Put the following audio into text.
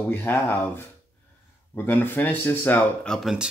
We're going to finish this out up until